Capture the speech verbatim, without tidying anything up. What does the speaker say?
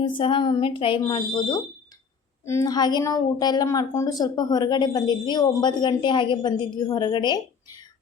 ಸಹ ಒಮ್ಮೆ ಟ್ರೈ ಮಾಡ್ಬೋದು. ಹಾಗೆ ನಾವು ಊಟ ಎಲ್ಲ ಮಾಡಿಕೊಂಡು ಸ್ವಲ್ಪ ಹೊರಗಡೆ ಬಂದಿದ್ವಿ. ಒಂಬತ್ತು ಗಂಟೆ ಹಾಗೆ ಬಂದಿದ್ವಿ ಹೊರಗಡೆ.